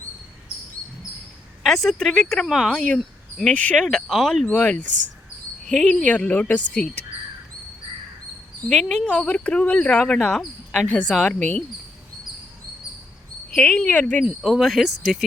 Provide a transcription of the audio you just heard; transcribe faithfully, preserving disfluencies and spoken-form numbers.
As a Trivikrama, you measured all worlds. Hail your lotus feet. Winning over cruel Ravana and his army, hail your win over his defeat.